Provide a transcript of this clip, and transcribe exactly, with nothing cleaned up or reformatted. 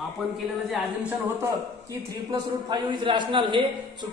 आपण केलेलं जे अझम्पशन होतं की three plus root five is rational, hey.